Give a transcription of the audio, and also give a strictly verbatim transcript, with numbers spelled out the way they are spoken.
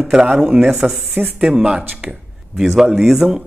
Entraram nessa sistemática, visualizam.